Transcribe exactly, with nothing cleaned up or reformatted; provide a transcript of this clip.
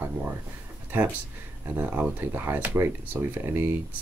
More attempts, and then I will take the highest grade. So if any.